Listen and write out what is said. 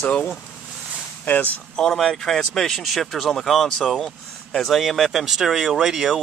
So, has automatic transmission, shifters on the console, has AM/FM stereo radio.